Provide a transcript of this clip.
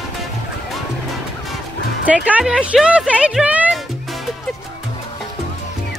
Take off your shoes, Adrian!